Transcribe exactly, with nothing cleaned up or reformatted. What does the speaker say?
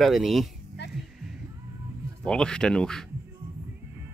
Pripravený. Polož ten už.